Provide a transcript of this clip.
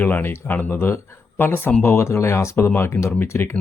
ഈ കാണുന്നത്. പല സംഭവകഥകളെ ആസ്പദമാക്കി നിർമ്മിച്ചിരിക്കുന്ന.